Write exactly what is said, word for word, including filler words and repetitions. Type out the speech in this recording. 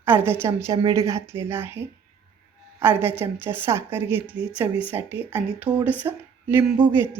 अर्धा चमचा मीठ घातलेला आहे, अर्धा चमचा साखर घेतली चवीसाठी आणि थोडंसं लिंबू घेतलं.